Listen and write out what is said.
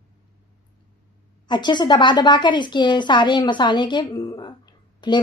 अच्छे से दबा दबा कर इसके सारे मसाले के फ्लेवर।